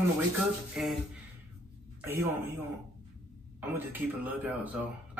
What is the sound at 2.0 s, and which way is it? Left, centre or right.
Speech, centre.